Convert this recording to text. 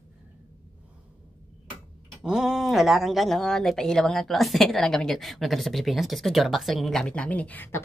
Wala kang ganon. May pailaw ang closet. Walang gamit. Walang ganon sa Pilipinas. Diyos ko, Durabox ang gamit namin eh. Tapos,